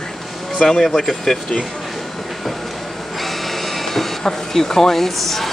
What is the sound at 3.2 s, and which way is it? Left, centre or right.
Printer, centre.